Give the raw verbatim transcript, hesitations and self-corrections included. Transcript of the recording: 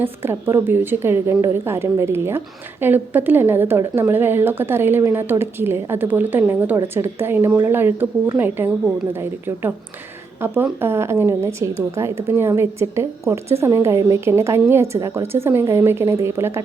Scrubber ഉപയോഗിച്ച് കഴുകേണ്ട ഒരു കാര്യം വരില്ല. എളുപ്പത്തിൽ തന്നെ അത് തുട നമ്മൾ വെള്ളമൊക്കെ തറയിൽ വീണാൽ തുടക്കില്ലേ, അതുപോലെ തന്നെ അങ്ങ് തുടച്ചെടുത്ത് അതിന്റെ മുകളിലുള്ള അഴുക്ക് പൂർണ്ണമായിട്ട് അങ്ങ് പോകുന്നതായിരിക്കും കേട്ടോ. അപ്പം അങ്ങനെ ഒന്ന് ചെയ്ത് നോക്കുക. ഇതിപ്പോൾ ഞാൻ വെച്ചിട്ട് കുറച്ച് സമയം കഴിയുമ്പോഴേക്ക് തന്നെ കഞ്ഞി വെച്ചതാണ്. കുറച്ച് സമയം കഴിയുമ്പോഴേക്ക് തന്നെ ഇതേപോലെ.